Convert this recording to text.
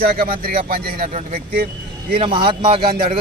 శాఖ మంత్రిగా పనిచేసినటువంటి వ్యక్తి. ఈయన మహాత్మా గాంధీ అడుగు.